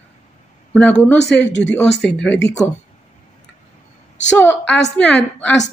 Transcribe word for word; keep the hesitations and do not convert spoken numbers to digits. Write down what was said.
Una go know say Judy Austin ready come. So as me and as.